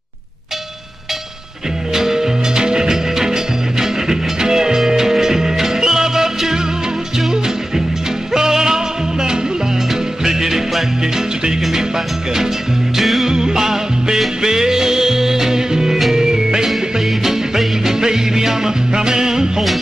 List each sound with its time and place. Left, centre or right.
2.0 s music: centre
12.9 s music: centre
13.3 s music: right
17.2 s music: centre